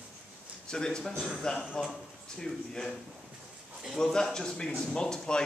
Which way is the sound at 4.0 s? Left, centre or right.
Centre.